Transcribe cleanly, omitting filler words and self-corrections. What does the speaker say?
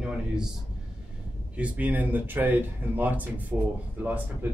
Anyone who's been in the trade and marketing for the last couple of